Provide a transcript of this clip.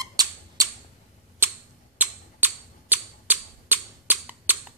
(no speech)